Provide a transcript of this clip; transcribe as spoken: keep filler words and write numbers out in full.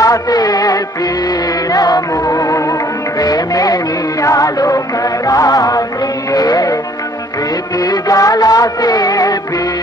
පීනමු ප්‍රේමෙනි ආලෝක රාත්‍රියේ ප්‍රීති ජලාසේ.